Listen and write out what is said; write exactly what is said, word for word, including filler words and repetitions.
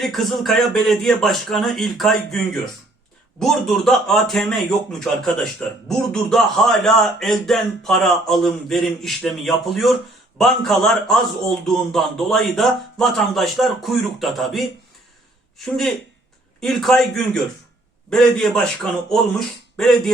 Kızılkaya Belediye Başkanı İlkay Güngör. Burdur'da A T M yokmuş arkadaşlar. Burdur'da hala elden para alım verim işlemi yapılıyor. Bankalar az olduğundan dolayı da vatandaşlar kuyrukta tabii. Şimdi İlkay Güngör belediye başkanı olmuş. Belediye